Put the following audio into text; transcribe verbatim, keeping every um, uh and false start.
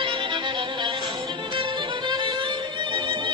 (no speech)